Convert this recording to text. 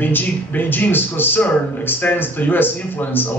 Beijing's concern extends to U.S. influence.